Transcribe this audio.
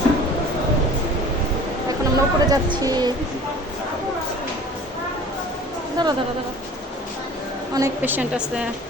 এখন আমরা উপরে যাচ্ছি। দাঁড়া দাঁড়া দাঁড়া, অনেক পেশেন্ট আছে।